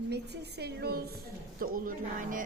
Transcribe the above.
Metil selüloz da olur yani.